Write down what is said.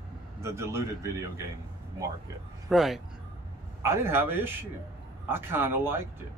The diluted video game market. Right. I didn't have an issue. I kind of liked it.